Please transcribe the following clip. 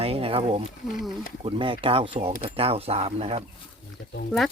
นะครับผม คุณแม่ 92 กับ 93 นะครับ มันจะตรง รัก